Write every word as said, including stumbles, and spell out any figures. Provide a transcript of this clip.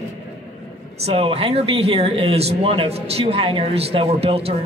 So Hangar B here is one of two hangars that were built during